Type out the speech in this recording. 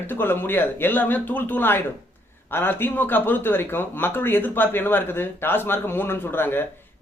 எடுத்துக்கொள்ள முடியாது. எல்லாமே தூள் தூளாக ஆயிடும். ஆனால் திமுக பொறுத்த வரைக்கும் மக்களுடைய எதிர்பார்ப்பு என்னவா இருக்குது? டாஸ்மார்க் 3ன்னு சொல்றாங்க.